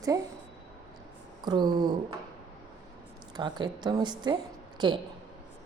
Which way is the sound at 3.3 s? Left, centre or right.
Centre.